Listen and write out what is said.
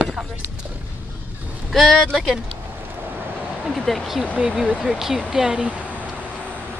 Converse. Good looking. Look at that cute baby with her cute daddy.